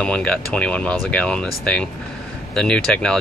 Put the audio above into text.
Someone got 21 miles a gallon on this thing. The new technology.